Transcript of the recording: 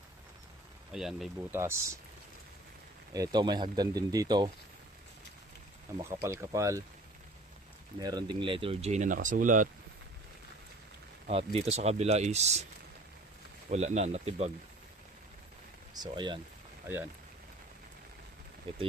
Ayan, may butas. Ito, may hagdan din dito na makapal-kapal. Meron ding letter J na nakasulat. At dito sa kabila is wala na, natibag. So ayan, ayan. Ito.